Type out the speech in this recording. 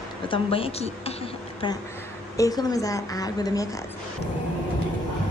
Eu tomo banho aqui pra economizar a água da minha casa.